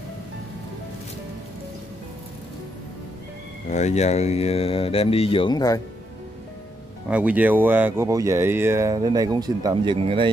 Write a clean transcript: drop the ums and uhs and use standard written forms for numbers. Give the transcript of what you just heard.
Rồi giờ đem đi dưỡng thôi. Video của bảo vệ đến đây cũng xin tạm dừng ở đây.